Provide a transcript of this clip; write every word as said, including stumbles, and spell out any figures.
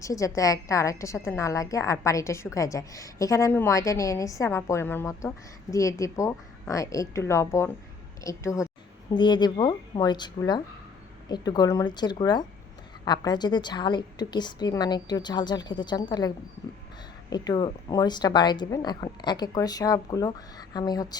যাতে একটা আরেকটার সাথে না লাগে আর পানিটা শুকায় যায়। এখানে আমি ময়দা নিয়ে নিচ্ছি আমার পরিমাণ মতো। দিয়ে দিব একটু লবণ, একটু দিয়ে দিব মরিচগুলো, একটু গোলমরিচের গুঁড়া। আপনারা যদি ঝাল একটু ক্রিসপি মানে একটু ঝাল ঝাল খেতে চান তাহলে একটু মরিচটা বাড়াই দিবেন। এখন এক এক করে সবগুলো আমি হচ্ছে।